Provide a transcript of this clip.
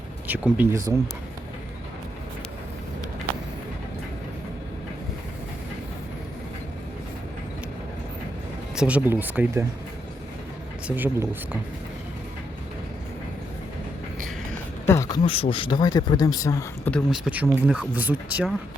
Чи комбінезон. Це вже блузка йде. Це вже блузка. Так, ну що ж, давайте пройдемося, подивимось, по чому в них взуття.